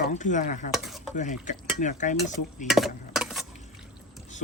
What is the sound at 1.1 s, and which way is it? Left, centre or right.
Speech, left.